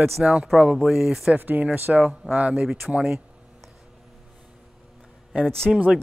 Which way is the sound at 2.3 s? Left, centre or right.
Right.